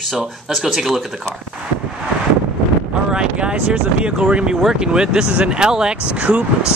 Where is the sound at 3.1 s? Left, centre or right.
Right.